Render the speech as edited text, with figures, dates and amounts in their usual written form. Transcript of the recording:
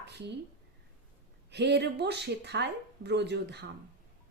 রাখি, হেরব সেথায় ব্রজধাম।